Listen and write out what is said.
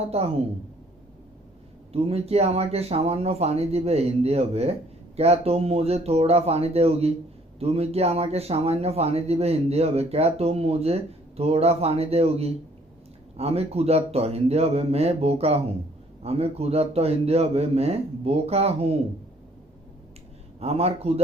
हूँ। তুমি কি আমাকে সামান্য পানি দিবে? হিন্দি হবে क्या तुम मुझे थोड़ा पानी दोगी। তুমি কি আমাকে সামান্য পানি দিবে? হিন্দি হবে क्या तुम मुझे थोड़ा पानी दोगी। আমি ক্ষুধার্ত, হিন্দি হবে मैं भूखा हूँ। আমি ক্ষুধার্ত, হিন্দি হবে मैं भूखा हूँ। আমার ক্ষুধা।